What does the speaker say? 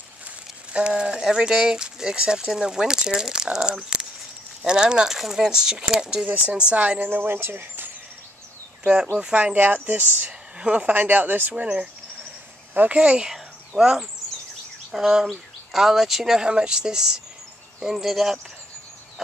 Every day except in the winter. And I'm not convinced you can't do this inside in the winter. But we'll find out this winter. Okay, well, I'll let you know how much this ended up.